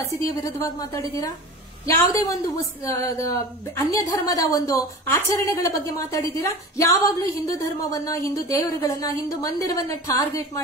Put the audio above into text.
ಮಸೀದಿಯ ವಿರುದ್ಧವಾಗಿ ಮಾತಾಡಿದೀರಾ? ಯಾವುದೇ ಒಂದು ಅನ್ಯ ಧರ್ಮದ ಒಂದು ಆಚರಣೆಗಳ ಬಗ್ಗೆ ಮಾತಾಡಿದ್ದೀರಾ? ಯಾವಾಗ್ಲೂ ಹಿಂದೂ ಧರ್ಮವನ್ನ, ಹಿಂದೂ ದೇವರುಗಳನ್ನ, ಹಿಂದೂ ಮಂದಿರವನ್ನ ಟಾರ್ಗೆಟ್.